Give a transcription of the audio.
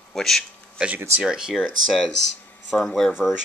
Which, as you can see right here, it says firmware version.